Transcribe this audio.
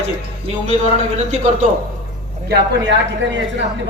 मी उमेदवारांना विनंती करतो की आपण या ठिकाणी यायचं ना आपली.